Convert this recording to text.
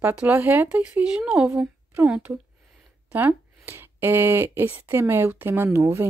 Espátula reta e fiz de novo, pronto, tá? Esse tema é o tema novo.